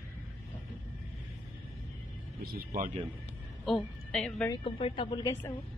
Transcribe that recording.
This is plug-in. Oh, I am very comfortable, guys. Oh.